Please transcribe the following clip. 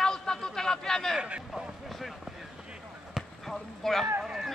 Ustaw tutaj łapiemy! Moja.